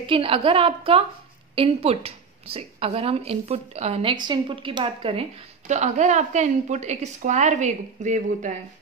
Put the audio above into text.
लेकिन अगर आपका इनपुट, अगर हम input next input की बात करें तो अगर आपका इनपुट एक स्क्वायर वेव होता है।